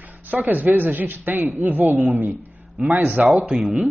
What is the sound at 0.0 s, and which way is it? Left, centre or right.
Speech, right.